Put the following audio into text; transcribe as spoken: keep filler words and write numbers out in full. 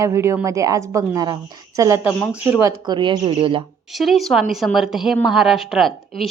या व्हिडिओमध्ये आज बघणार आहोत. चला तर मग सुरुवात करूया व्हिडिओला. श्री स्वामी समर्थ हे महाराष्ट्रात.